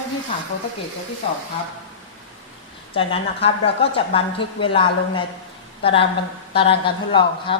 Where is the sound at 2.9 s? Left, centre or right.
Centre.